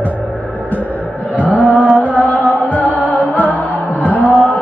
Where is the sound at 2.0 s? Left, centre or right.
Left.